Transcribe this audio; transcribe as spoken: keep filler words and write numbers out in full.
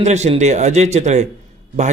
Shinde, Ajay Chitale.